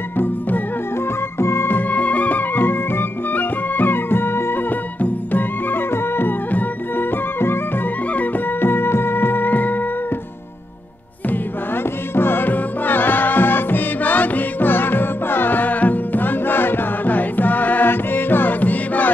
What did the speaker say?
शिवजीको रूप, शिवजीको रूप, सम्झनलाई सजिलो।